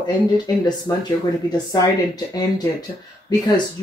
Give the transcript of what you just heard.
End it in this month. You're going to be deciding to end it because